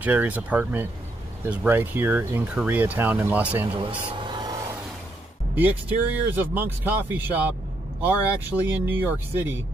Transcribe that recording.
Jerry's apartment is right here in Koreatown in Los Angeles. The exteriors of Monk's Coffee Shop are actually in New York City.